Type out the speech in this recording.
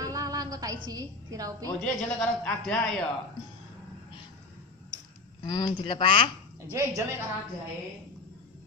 Lah engko tak iji diraupi. Oh, dia jelek karo ada ya. Dilepeh. Dia jelek karo adae.